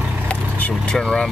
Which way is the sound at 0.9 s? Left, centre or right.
Centre.